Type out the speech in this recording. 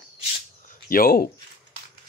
Yo.